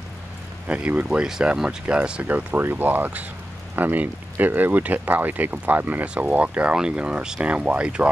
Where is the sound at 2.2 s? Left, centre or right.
Right.